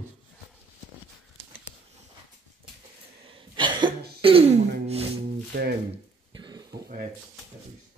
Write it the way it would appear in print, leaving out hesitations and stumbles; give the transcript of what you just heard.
Semmonen temppu, että.